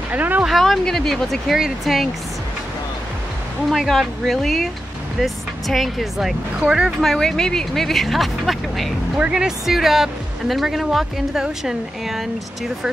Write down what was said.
I don't know how I'm gonna be able to carry the tanks. Oh my God, really? This tank is like quarter of my weight, maybe half my weight. We're gonna suit up and then we're gonna walk into the ocean and do the first